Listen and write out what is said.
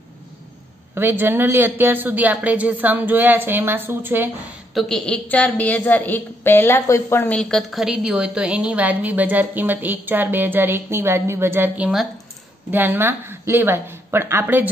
હવે જનરલી અત્યાર સુધી આપણે જે સમ જોયા છે એમાં શું છે? તો કે 1/4/2001 પહેલાં કોઈ પણ મિલકત ખરીદી હોય તો એની વાજબી બજાર કિંમત, 1/4/2001ની વાજબી બજાર કિંમત ધ્યાનમાં લેવાય. પણ આપણે